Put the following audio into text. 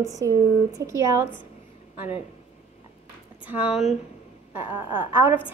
To take you out on a town, out of